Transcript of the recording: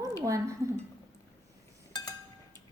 One.